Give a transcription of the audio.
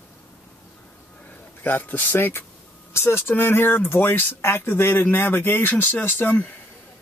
Got the sync system in here, voice activated navigation system.